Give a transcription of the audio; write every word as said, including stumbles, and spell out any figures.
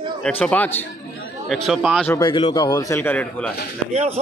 एक सौ पाँच, एक सौ पाँच रुपये किलो का होलसेल का रेट खुला है।